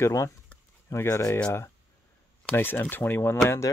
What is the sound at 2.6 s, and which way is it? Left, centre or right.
Speech, left.